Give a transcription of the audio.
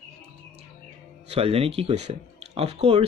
ছোৱালীজনী কি কৈছে? Of course.